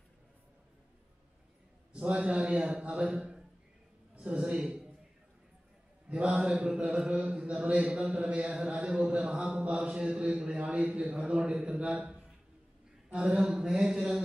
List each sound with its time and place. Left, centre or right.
1.9 s a man's voice: right
4.1 s a sound: right
4.4 s a man's voice: centre
6.0 s a man's voice: right
6.3 s a man's voice: centre
13.1 s mantra: right